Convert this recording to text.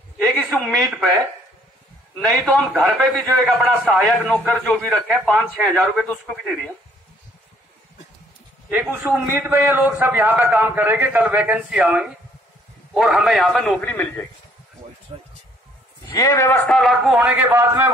एक इस उम्मीद पे, नहीं तो हम घर पे भी जो एक अपना सहायक नौकर जो भी रखे 5-6 हजार रुपए तो उसको भी दे दिया। एक उस उम्मीद पे ये लोग सब यहाँ पे काम करेंगे, कल वैकेंसी आवेंगी और हमें यहाँ पे नौकरी मिल जाएगी। ये व्यवस्था लागू होने के बाद में।